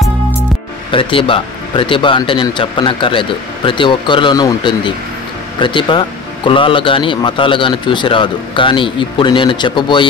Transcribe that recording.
ప్రతిభ అంటే నేను చెప్పనక్కర్లేదు, ప్రతి ఒక్కరిలోనూ ఉంటుంది. ప్రతిభ కులాలు కానీ మతాలు కానీ చూసి రాదు. కానీ ఇప్పుడు నేను చెప్పబోయే